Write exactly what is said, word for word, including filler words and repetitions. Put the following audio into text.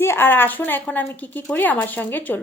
আর আসুন এখন আমি কি কি করি আমার সঙ্গে চলুন।